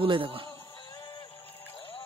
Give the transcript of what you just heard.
Ulai thakbo.